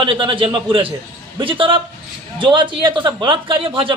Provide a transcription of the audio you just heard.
નેતાને જેલમાં પૂરે છે. બીજી તરફ જોવા જઈએ તો સાહેબ, બળાત્કારીઓ ભાજપ.